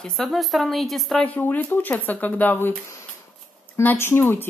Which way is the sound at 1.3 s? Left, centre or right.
Left.